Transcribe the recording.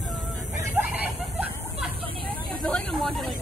I feel like I'm walking like.